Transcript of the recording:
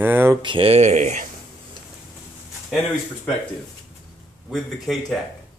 Okay. Enemy's perspective with the KTAC.